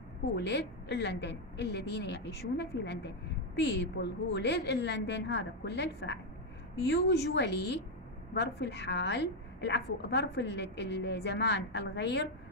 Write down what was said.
Who live in London، الذين يعيشون في لندن. People who live in London، هذا كل الفاعل. Usually ظرف الحال، العفو، ظرف الزمان الغير.